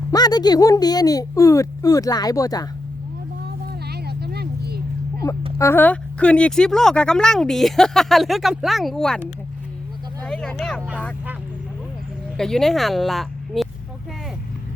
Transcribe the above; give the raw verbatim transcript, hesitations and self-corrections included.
มาแตะกี้หุ่นดีอันนี้อืดอืดหลายบ่จ้ะ บ่บ่บ่หลายดอกกำลังดี อ่าฮะคืนอีกสิบโลก็กำลังดี หรือกำลังอ้วน ไหนล่ะแนวตาก ก็อยู่ในหันละนี่โอเค